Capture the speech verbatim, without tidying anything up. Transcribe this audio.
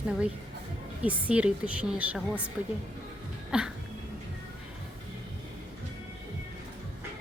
І сірий, точніше, господі.